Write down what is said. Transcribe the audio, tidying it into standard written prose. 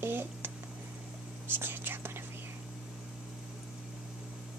It. Just gonna drop one over here.